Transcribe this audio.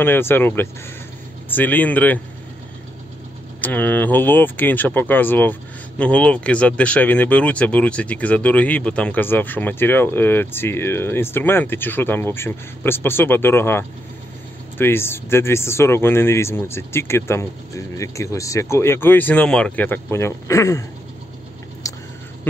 Вони оце роблять. Циліндри, головки він ще показував. Ну, головки за дешеві не беруться, беруться тільки за дорогі, бо там казав, що матеріал, ці інструменти чи що там, в общем, приспособа дорога. Тобто Д240 вони не візьмуться, тільки там якоїсь іномарки, я так поняв.